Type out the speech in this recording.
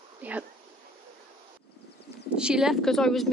Yeah. She left because I was